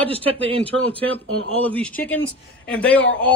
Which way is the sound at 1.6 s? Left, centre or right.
Centre.